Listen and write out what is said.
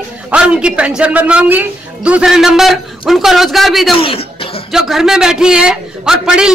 और उनकी पेंशन बनवाऊंगी। दूसरे नंबर उनको रोजगार भी दूंगी जो घर में बैठी है और पढ़ी।